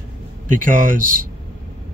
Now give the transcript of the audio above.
Because